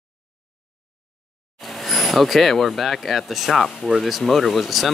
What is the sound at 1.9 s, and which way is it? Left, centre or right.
Speech, centre.